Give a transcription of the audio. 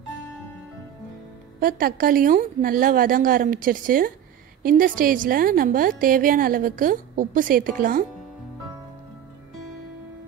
இப்போ தக்காளியும் நல்லா வதங்க ஆரம்பிச்சிருச்சு. இந்த ஸ்டேஜில் நம்ம தேவையான அளவுக்கு உப்பு சேர்த்துக்கலாம்.